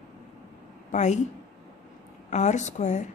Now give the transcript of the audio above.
pi r square.